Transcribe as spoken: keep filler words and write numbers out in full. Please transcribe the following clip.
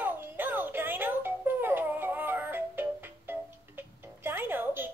Oh no, Dino! Roar. Dino eats.